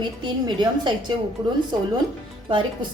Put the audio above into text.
मी 3 medium साईजचे उकडून सोलून बारीक.